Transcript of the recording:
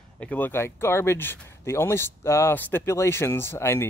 It could look like garbage. The only stipulations I need.